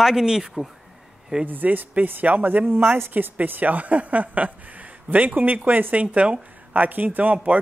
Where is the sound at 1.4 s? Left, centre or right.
Right.